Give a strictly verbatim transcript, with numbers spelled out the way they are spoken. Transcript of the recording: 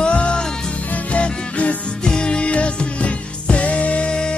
And then mysteriously say.